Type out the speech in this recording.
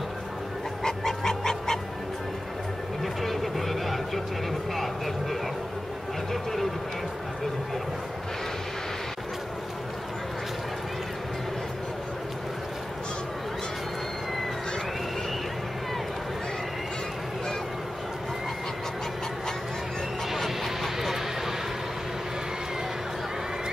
먼저 표에서 보이는 안쪽 자리부터 앉아주세요. 안쪽 자리부터 앉아주세요.